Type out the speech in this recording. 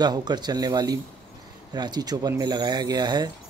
होकर चलने वाली रांची चोपन में लगाया गया है।